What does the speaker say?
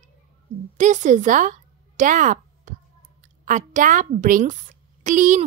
This is a tap. A tap brings clean